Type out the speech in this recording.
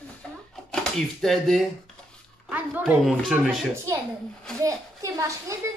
I wtedy Albo połączymy się. Jeden, że ty masz jeden.